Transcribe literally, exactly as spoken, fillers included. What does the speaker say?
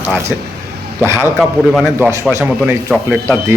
আছে। তো হালকা পরিমাণে দশ পয়সা মতন এই চকলেটটা দিয়ে।